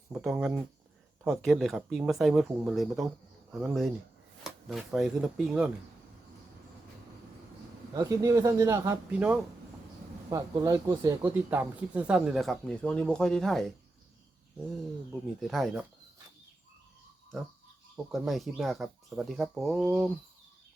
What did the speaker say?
บ่ต้องกัน ทอดเกล็ดเลยครับ ปิ้งมาใส่เมื่อพุงมันเลย บ่ต้องอันนั้นเลยนี่ ดังไฟขึ้นแล้วปิ้งแล้วนี่ เอาคลิปนี้ไว้ส่ำนี้นะครับ พี่น้อง ฝากกดไลค์กดแชร์กดติดตามคลิปสั้นๆ นี่แหละครับ นี่ช่วงนี้บ่ค่อยได้ถ่าย บ่มีแต่ถ่ายเนาะ เอา พบกันใหม่คลิปหน้าครับ สวัสดีครับผม